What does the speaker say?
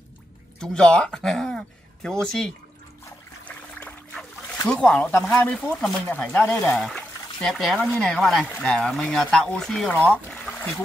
Trúng gió, thiếu oxy. Cứ khoảng tầm 20 phút là mình lại phải ra đây để té té nó như này các bạn này, để mình tạo oxy cho nó. Thì cũng.